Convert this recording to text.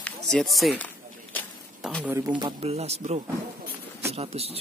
ZC tahun 2014 bro, 100.